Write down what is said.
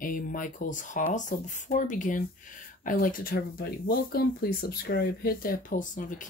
A Michaels haul. So before I begin, I'd like to tell everybody welcome. Please subscribe, hit that post notification.